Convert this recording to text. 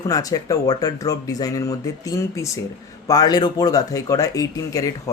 এখন আছে একটা ওয়াটার ড্রপ ডিজাইনের মধ্যে 3 পিসের পার্লের ওপর গাথাই করা 18 ক্যারেট।